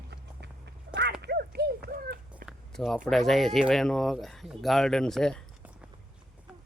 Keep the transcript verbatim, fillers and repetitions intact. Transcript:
તો આપણે જઈએ છીએ હવે, એનો ગાર્ડન છે.